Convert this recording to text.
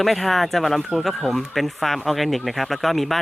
แม่ทาจังหวัดลำพูนครับผมเป็นฟาร์มออร์แกนิกนะครับแล้วก็มีบ้าน